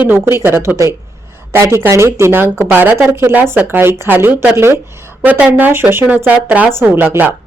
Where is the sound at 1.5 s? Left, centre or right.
Right.